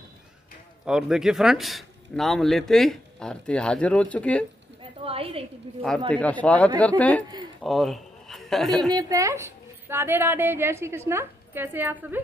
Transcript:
और देखिए फ्रेंड्स, नाम लेते ही आरती हाजिर हो चुकी है। मैं तो आ ही रही थी। आरती का स्वागत करते हैं। और Good evening friends, Radhe Radhe, जय श्री कृष्णा। कैसे हैं आप सभी?